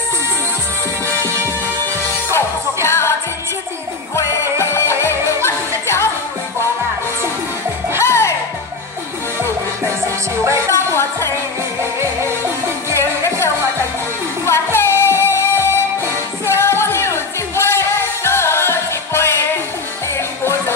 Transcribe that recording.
讲出声亲像一花，我这条为我来是嘿，但是想欲甲我找，永远叫我等我家。小酒一杯，倒一杯，忍不住。